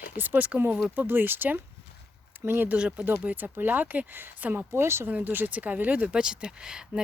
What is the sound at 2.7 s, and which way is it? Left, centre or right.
Speech, centre.